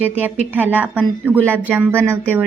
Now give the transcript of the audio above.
या पिठाला आपण गुलाबजाम बनवते.